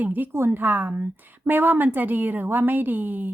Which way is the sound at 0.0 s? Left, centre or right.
Right.